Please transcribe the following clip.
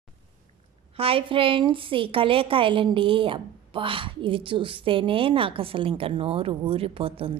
Hi friends, ఈ కలేకాయలండి. అబ్బా, ఇవి చూస్తేనే నాకు అసలు ఇంకా నోరు ఊరిపోతుంది.